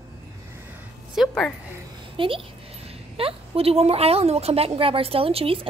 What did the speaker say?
Super. Ready? Yeah? We'll do one more aisle and then we'll come back and grab our Stella and Chewy's.